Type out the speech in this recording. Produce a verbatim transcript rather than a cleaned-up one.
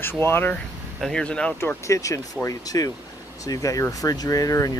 Water, and here's an outdoor kitchen for you too. So you've got your refrigerator and your